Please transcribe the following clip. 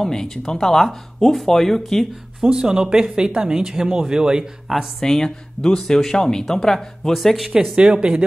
Então tá lá, o 4uKey funcionou perfeitamente, removeu aí a senha do seu Xiaomi. Então, para você que esqueceu, perdeu